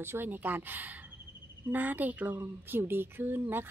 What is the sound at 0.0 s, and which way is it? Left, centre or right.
Speech, right.